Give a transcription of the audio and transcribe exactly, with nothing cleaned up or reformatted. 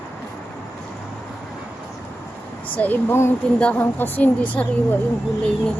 Sa ibang tindahan kasi hindi sariwa yung gulay nila.